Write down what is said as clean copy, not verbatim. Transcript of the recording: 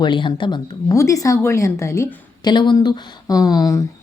ಹಂತ ಬಂತು. ಬೂದಿ ಸಾಗುವಳಿ ಹಂತದಲ್ಲಿ ಕೆಲವೊಂದು.